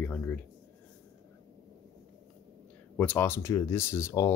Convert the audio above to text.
What's awesome too, this is all